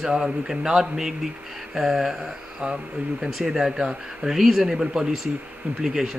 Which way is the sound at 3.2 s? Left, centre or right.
Centre.